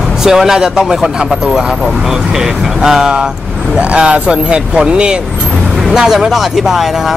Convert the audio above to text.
เชื่อว่าน่าจะต้องเป็นคนทำประตูครับผม โอเคครับ ส่วนเหตุผลนี่ น่าจะไม่ต้องอธิบายนะครับ